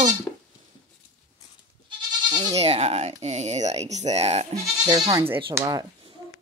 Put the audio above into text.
Yeah, he likes that. Their horns itch a lot.